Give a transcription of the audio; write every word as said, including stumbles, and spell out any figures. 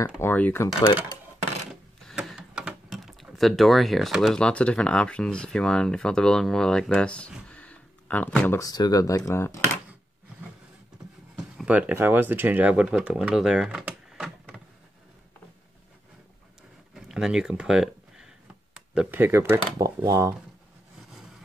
Or you can put the door here. So there's lots of different options if you want. If you want the building more like this. I don't think it looks too good like that. But if I was to change it, I would put the window there. And then you can put the pick a brick wall.